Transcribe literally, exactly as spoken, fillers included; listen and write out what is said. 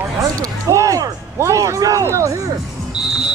Four! Why is everybody out here?